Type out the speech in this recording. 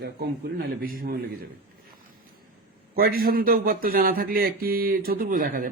কম করি, নাহলে বেশি সময় লেগে যাবে। কয়টি স্বতন্ত্র উপাত্ত জানা থাকলে একটি চতুর্ভুজ আঁকা যায়?